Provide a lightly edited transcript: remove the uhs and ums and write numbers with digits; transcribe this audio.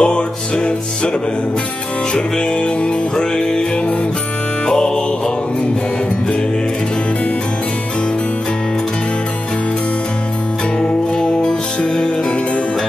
Lord said, Sinnerman should have been praying all on that day. Oh, sinner.